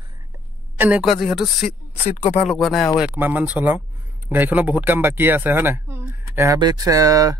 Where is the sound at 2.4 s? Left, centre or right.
Centre.